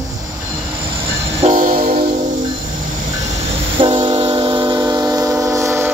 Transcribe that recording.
(no speech)